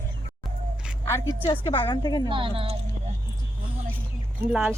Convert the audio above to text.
আর কিচ্ছু আজকে বাগান থেকে নেবো না। লাল।